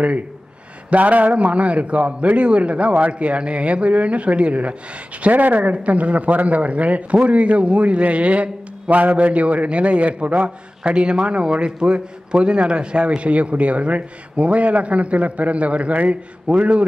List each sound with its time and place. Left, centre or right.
0.8 s a man's voice: right
5.2 s a man's voice: right